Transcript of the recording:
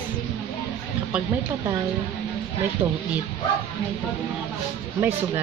Kapag may patay, may tong-it. May sugal.